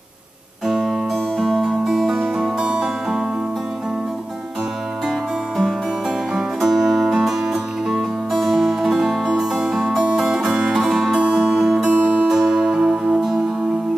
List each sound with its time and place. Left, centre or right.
0.7 s music: centre
1.1 s music: centre
2.2 s music: centre
6.3 s music: centre
11.9 s music: right
12.3 s music: centre